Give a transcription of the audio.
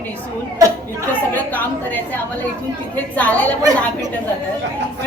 नेसून इतकं सगळं काम करायचं आहे आम्हाला. इथून तिथे चालायला पण 10 मिनिटं जातात. पण.